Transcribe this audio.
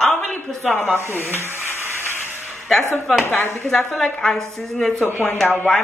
I don't really put salt on my food. That's a fun fact because I feel like I season it to a point that why